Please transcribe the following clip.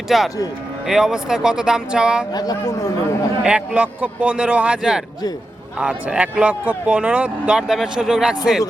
Litre. এই অবস্থায় কত দাম চাওয়া? 1,15,000 নেবো ভাই। 1,15,000। জি। আচ্ছা, 1,15,000, দরদামের সুযোগ রাখছেন?